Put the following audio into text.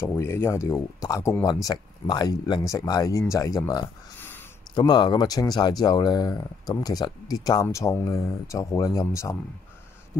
做嘢，因為佢哋要打工揾食、買零食、買煙仔㗎嘛。咁啊清晒之後咧，咁其實啲監倉咧就好撚陰森。